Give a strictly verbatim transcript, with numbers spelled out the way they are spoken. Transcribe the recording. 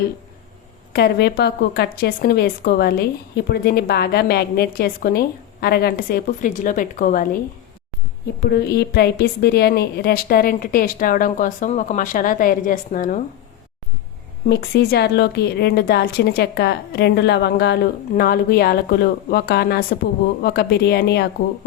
కరివేపాకు కట్ చేసుకుని వేసుకోవాలి. ఇప్పుడు దీన్ని బాగా మ్యాగ్నేట్ చేసుకుని అరగంట సేపు ఫ్రిడ్జ్లో పెట్టుకోవాలి. ఇప్పుడు ఈ fry piece biryani restaurant taste రావడం కోసం ఒక మసాలా తయారు చేస్తున్నాను. మిక్సీ జార్లోకి రెండు దాల్చిన చెక్క, రెండు లవంగాలు, నాలుగు యాలకులు, ఒక అనాస పువ్వు, ఒక బిర్యానీ ఆకు.